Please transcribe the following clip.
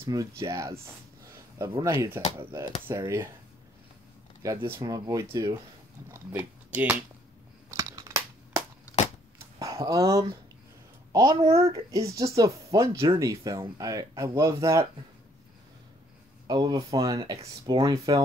Smooth jazz. But we're not here to talk about that. Sorry. Got this from my boy too. The game. Onward is just a fun journey film. I love that. I love a fun exploring film.